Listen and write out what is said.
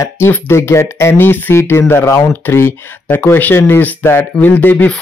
If they get any seat in the round 3, the question is that will they be